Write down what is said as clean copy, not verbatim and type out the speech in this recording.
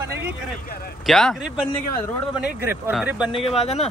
क्या? ग्रिप बनने के बाद रोड पे बनेगी ग्रिप, और ग्रिप बनने के बाद है ना।